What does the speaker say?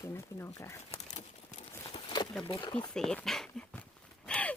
นะพี่น้องค่ะ ระบบพิเศษ